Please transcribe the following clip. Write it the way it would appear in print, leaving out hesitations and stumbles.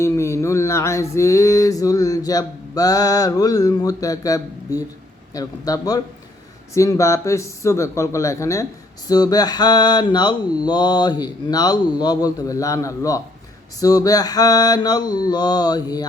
মুহাইমিনুল আজিজুল জব্বারুল মুতাকাব্বির, এরকম। তারপর সিন বা পেশ সুবে কলকলা, এখানে সুবহানাল্লাহি, নাল ল বলতে হবে, লা না ল, সুবহানাল্লাহি।